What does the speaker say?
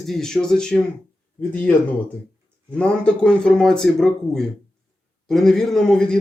Що за чим від'єднувати. Нам такої інформації бракує. При невірному від'єднанні.